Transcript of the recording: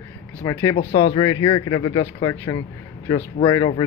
Because my table saw is right here, I could have the dust collection just right over